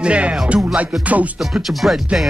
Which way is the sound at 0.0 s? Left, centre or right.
Right.